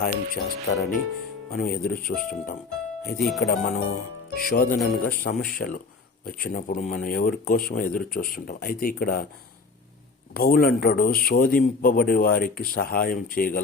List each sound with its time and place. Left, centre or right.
0.0 s a man's voice: left
3.2 s speech: centre
3.4 s a man's voice: left
10.3 s a man's voice: left